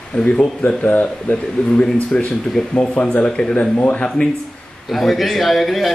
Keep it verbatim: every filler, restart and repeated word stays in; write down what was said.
And we hope that uh, that it will be an inspiration to get more funds allocated and more happenings. I agree, I agree. I